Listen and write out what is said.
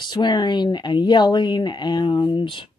Swearing and yelling and